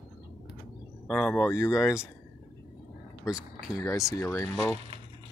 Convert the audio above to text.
I don't know about you guys, but can you guys see a rainbow?